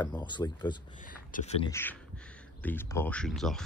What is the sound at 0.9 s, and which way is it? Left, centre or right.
Speech, left.